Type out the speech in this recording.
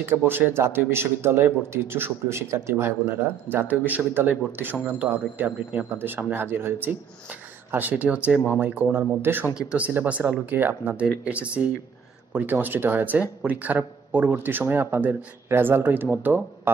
শিক্ষাবর্ষে জাতীয় বিশ্ববিদ্যালয়ে ভর্তি ইচ্ছুক সুপ্রিয় শিক্ষার্থী ভাই বোনেরা, জাতীয় বিশ্ববিদ্যালয়ে ভর্তি সংক্রান্ত আরও একটি আপডেট নিয়ে আপনাদের সামনে হাজির হয়েছি। আর সেটি হচ্ছে মহামারী করোনার মধ্যে সংক্ষিপ্ত সিলেবাসের আলোকে আপনাদের এইচএসসি পরীক্ষা অনুষ্ঠিত হয়েছে। পরীক্ষার পরবর্তী সময়ে আপনাদের রেজাল্টও ইতিমধ্যে।